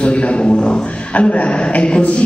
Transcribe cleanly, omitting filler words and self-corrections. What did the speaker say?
Di lavoro. Allora è così.